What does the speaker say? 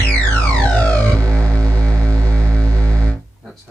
That's